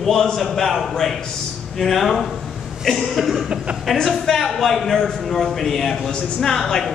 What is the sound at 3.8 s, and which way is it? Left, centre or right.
A man's voice, centre.